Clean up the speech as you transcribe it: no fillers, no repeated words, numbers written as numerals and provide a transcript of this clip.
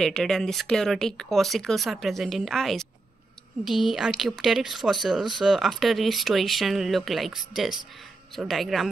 And the sclerotic ossicles are present in eyes. The Archaeopteryx fossils after restoration look like this. So diagram.